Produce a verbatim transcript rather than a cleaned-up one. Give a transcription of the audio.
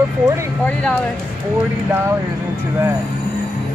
forty? Forty dollars. Forty dollars into that.